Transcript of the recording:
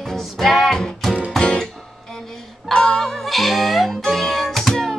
Is back, and it all happened so.